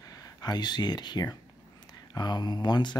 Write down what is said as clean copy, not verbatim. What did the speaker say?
how you see it here. Once